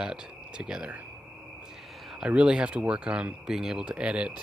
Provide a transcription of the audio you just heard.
Together. I really have to work on being able to edit.